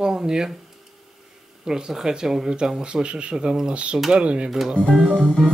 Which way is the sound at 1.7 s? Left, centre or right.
Centre.